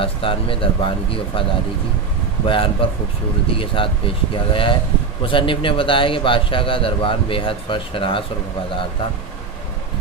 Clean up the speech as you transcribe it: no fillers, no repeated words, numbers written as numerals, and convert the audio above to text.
दास्तान में दरबान की वफ़ादारी की बयान पर खूबसूरती के साथ पेश किया गया है। मुसन्निफ़ ने बताया कि बादशाह का दरबान बेहद फ़र्ज़ शनास और वफ़ादार था।